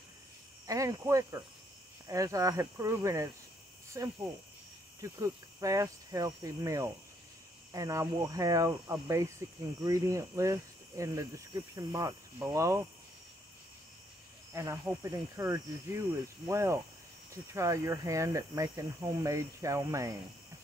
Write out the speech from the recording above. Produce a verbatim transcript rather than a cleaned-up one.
And quicker, as I have proven it's simple to cook fast, healthy meals. And I will have a basic ingredient list in the description box below. And I hope it encourages you as well to try your hand at making homemade chow mein.